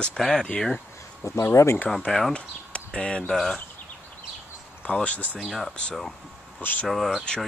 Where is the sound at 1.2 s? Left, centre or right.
Left.